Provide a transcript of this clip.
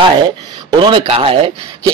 है, उन्होंने कहा है कि।